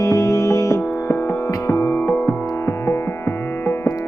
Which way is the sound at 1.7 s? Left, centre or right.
Left.